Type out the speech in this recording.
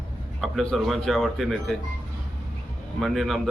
आपल्या सर्वांचे आवडते नेते माननीय नामदार.